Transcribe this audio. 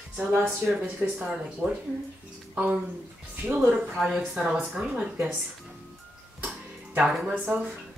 So last year I basically started like working on a few little projects that I was kind of like this, doubting myself.